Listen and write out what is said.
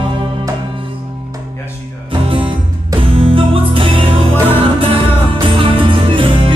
Yes, she does. Though it's been a while now, I can still